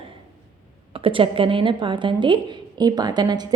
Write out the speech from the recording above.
ఒక చక్కనైన పాట అండి. ఈ పాట నచ్చితే.